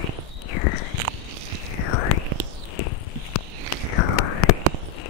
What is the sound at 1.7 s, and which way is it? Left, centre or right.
Whispering, left.